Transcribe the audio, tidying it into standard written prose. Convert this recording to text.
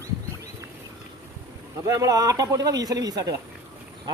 അപ്പോൾ നമ്മൾ ആട്ടപ്പൊടിയുടെ വീസൽ വീസാട്ടുക.